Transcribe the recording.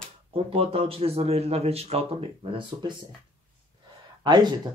Como pode estar utilizando ele na vertical também, mas é super certo. Aí, gente,